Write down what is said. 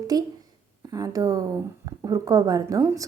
ಅದು ಹುರ್ಕೋಬಾರ್ದು.